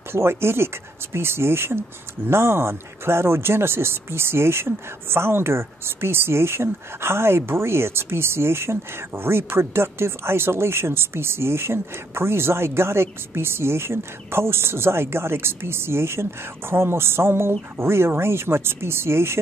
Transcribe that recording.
Ploidic speciation, non-cladogenesis speciation, founder speciation, hybrid speciation, reproductive isolation speciation, prezygotic speciation, postzygotic speciation, chromosomal rearrangement speciation.